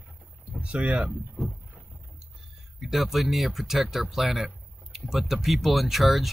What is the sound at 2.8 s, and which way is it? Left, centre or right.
Speech, centre.